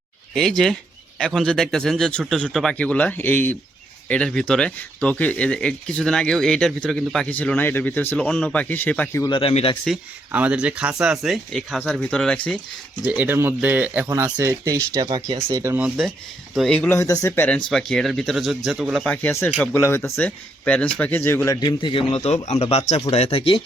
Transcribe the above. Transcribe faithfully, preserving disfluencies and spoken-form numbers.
এই যে এখন যে দেখতেছেন যে ছোট্ট ছোট্ট পাখিগুলা এই এটার ভিতরে, তো কি- এ- এ- কিছুদিন আগেও এইটার ভিতরে কিন্তু পাখি ছিল না, এটার ভিতরে ছিল অন্য পাখি। সেই পাখিগুলারে আমি রাখছি আমাদের যে খাঁচা আছে এই খাঁচার ভিতরে রাখছি। যে এটার মধ্যে এখন আছে তেইশটা পাখি আছে এটার মধ্যে। তো এইগুলো হইতাছে প্যারেন্টস পাখি। এটার ভিতরে য- যতগুলো পাখি আছে সবগুলো হইতাছে প্যারেন্টস পাখি, যেগুলো ডিম থেকে মূলত আমরা বাচ্চা ফুটায় থাকি।